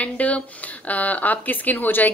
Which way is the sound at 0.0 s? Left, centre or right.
Left.